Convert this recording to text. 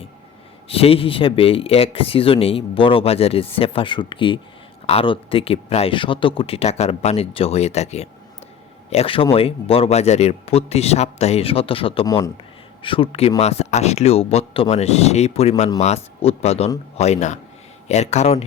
সেই হিসাবে এক সিজনেই বড় বাজারের সেফা শুটকি আড়ত থেকে প্রায় শত কোটি টাকার বাণিজ্য হয়ে থাকে। একসময় বড়বাজারের প্রতি সপ্তাহে শত শত মণ শুটকি মাছ আসলেও বর্তমানে সেই পরিমাণ মাছ উৎপাদন হয় না। এর কারণ।